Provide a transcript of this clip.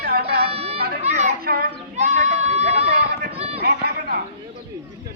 আমরা তাদেরকে উৎসাহিত করি, এটা তো আমাদের লস হবে না।